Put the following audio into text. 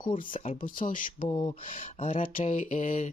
kurs albo coś, bo raczej.